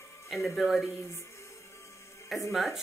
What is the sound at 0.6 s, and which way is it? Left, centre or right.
Speech, centre.